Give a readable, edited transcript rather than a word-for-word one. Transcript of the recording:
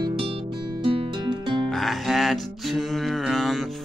I had to tune her on the